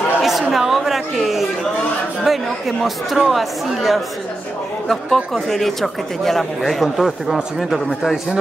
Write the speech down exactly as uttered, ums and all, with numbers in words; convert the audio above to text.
Es una obra que, bueno, que mostró así los, los pocos derechos que tenía la mujer. Y ahí con todo este conocimiento que me está diciendo,